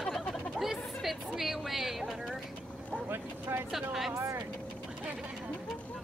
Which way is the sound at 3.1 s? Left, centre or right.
Right.